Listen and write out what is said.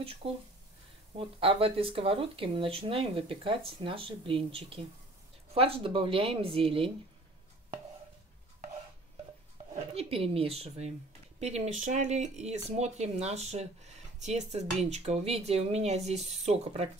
Вот, а в этой сковородке мы начинаем выпекать наши блинчики. В фарш добавляем зелень и перемешиваем. Перемешали и смотрим наше тесто с блинчиков. Видите, у меня здесь сока практически.